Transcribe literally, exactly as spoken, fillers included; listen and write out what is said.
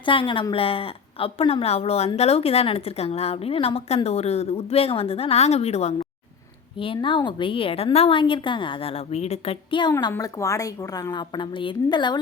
நினச்சாங்க நம்மளை? அப்போ நம்மளை அவ்வளோ அந்தளவுக்கு இதாக நினச்சிருக்காங்களா அப்படின்னு நமக்கு அந்த ஒரு உத்வேகம் வந்து தான் நாங்கள் வீடு வாங்கினோம். ஏன்னா அவங்க வெ இடம் தான் வாங்கியிருக்காங்க, அதில் வீடு கட்டி அவங்க நம்மளுக்கு வாடகைக்கு விட்றாங்களா, அப்போ நம்மளை எந்த லெவலில்.